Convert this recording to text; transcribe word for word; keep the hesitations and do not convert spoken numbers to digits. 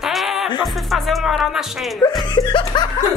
Até que eu fui fazer um oral na China.